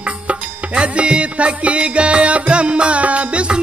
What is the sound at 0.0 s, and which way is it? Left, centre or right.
Music, right.